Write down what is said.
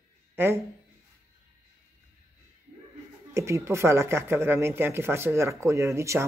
Eh? E Pippo fa la cacca veramente anche facile da raccogliere, diciamo.